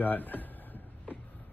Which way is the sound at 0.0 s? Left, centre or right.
Left.